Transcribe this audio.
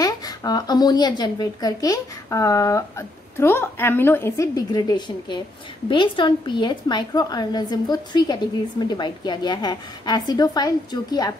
Ammonia generate करके through amino acid degradation के। Based on pH micro organism को 3 categories में डिवाइड किया गया है। एसिडोफाइल जो कि आपके